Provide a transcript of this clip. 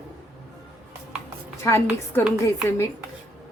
छान मिक्स करून घ्यायचं मीठ.